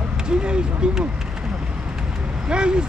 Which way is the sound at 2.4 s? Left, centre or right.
Centre.